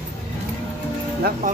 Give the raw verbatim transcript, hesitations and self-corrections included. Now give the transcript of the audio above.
Nak.